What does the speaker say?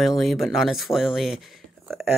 But not as foily.